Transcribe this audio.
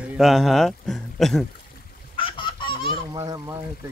Ajá. Me dieron más.